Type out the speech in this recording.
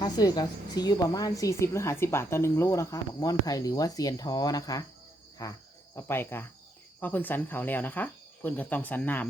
ถ้าซื้อก็สิอยู่ประมาณ 40 หรือ 50 บาทต่อ1โลนะคะบักม่อนไข่หรือว่าเซียนท้อนะคะ ค่ะ ต่อไปค่ะพอเพิ่นสันเขาแล้วนะคะ เพิ่นก็ต้องสันน้ำ